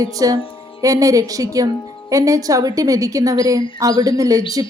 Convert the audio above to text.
എന്നെ രക്ഷിക്കും. എന്നെ ചവിട്ടി മെതിക്കുന്നവരെ അവിടുന്ന്.